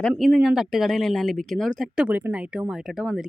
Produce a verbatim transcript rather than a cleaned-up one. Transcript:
ഇന്ന് ഞാൻ തട്ടുകടയിലെല്ലാം ലഭിക്കുന്ന ഒരു തട്ടുപൊളിപ്പൻ ഐറ്റവുമായിട്ടോ വന്നിരിക്കുന്നത്.